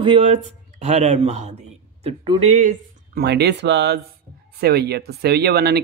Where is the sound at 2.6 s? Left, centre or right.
Right.